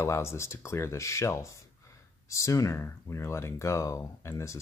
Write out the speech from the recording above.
Allows this to clear the shelf sooner when you're letting go, and this is